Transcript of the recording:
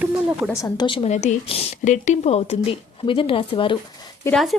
కుటుంబంలో కూడా సంతోషం అనేది రెట్టింపు అవుతుంది. మిథున రాశి వారు. ఈ రాశి